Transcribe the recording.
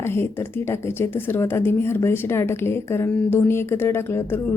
आहे तर ती टाकायची आहे. तर सर्वात आधी मी हरभऱ्याची डाळ टाकली, कारण दोन्ही एकत्र टाकलं तर.